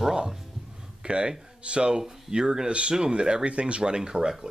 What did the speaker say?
Wrong. Okay, so you're going to assume that everything's running correctly.